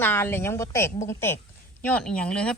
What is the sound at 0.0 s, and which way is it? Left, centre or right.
A woman's voice, centre.